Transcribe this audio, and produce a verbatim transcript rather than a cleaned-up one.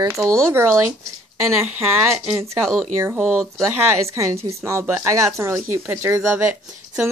It's a little girly and a hat, and it's got little ear holes. The hat is kind of too small, but I got some really cute pictures of it. So.